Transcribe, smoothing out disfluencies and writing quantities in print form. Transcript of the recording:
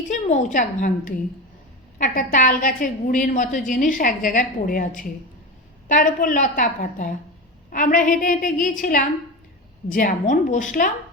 মৌচাক ভাঙতে। একটা তাল গাছের গুঁড়ির মতো জিনিস এক জায়গায় পড়ে আছে, তার উপর লতা পাতা। আমরা হেঁটে হেঁটে গিয়েছিলাম, যেমন বসলাম।